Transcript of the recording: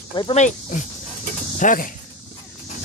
Wait for me. Okay.